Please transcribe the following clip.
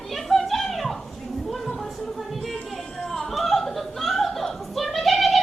Niye kocanıyor? Sorma başımıza neler geldi ha. Ne oldu kız, ne oldu? Kız sorma gene.